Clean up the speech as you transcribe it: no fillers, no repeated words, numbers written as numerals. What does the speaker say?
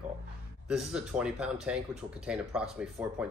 This is a 20-pound tank which will contain approximately 4.